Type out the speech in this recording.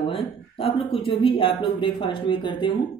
हुआ है। तो आप लोग कुछ जो भी आप लोग ब्रेकफास्ट में करते हो।